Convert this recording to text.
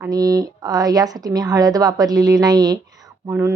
आणि यासाठी मी हळद वापरलेली नाही आहे म्हणून.